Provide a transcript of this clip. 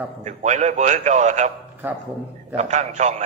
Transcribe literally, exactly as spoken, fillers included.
ครับผม ถึงหวยเลยเบอร์คือเก่าล่ะครับ ครับผม กับทางช่อง